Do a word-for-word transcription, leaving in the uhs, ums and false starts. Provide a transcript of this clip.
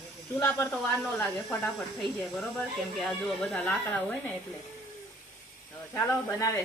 ચૂલા પર તો વાર ન લાગે, ફટાફટ થઈ જાય, બરોબર? કેમ કે આ જો બધા લાકડા હોય ને એટલે. તો ચાલો બનાવે.